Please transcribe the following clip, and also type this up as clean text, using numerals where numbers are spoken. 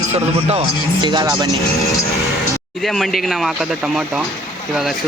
ಸುರಿದ್ಬಿಟ್ಟು ಸಿಗಲ್ಲ ಬನ್ನಿ. ಇದೇ ಮಂಡಿಗೆ ನಾವು ಹಾಕೋದು ಟೊಮೊಟೊ ಇವಾಗ.